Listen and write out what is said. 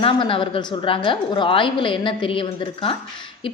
அவர்கள் சொல்கிறாங்க, ஒரு ஆய்வில் என்ன தெரிய வந்திருக்கான்?